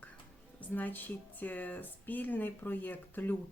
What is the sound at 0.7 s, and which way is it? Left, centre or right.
Speech, left.